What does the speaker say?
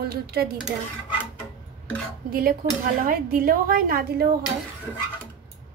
দুধটা দিতে হয়, দিলে খুব ভালো হয়, দিলেও হয় না দিলেও হয়।